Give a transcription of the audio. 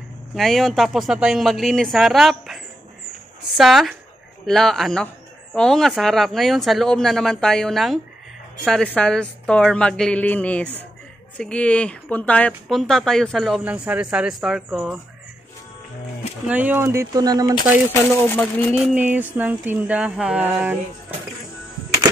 Ngayon, tapos na tayong maglinis sa harap. Sa, ano? Oo nga, sa harap. Ngayon, sa loob na naman tayo ng sari-sari store maglilinis. Sige, punta tayo sa loob ng sari-sari store ko. Ngayon, dito na naman tayo sa loob maglilinis ng tindahan.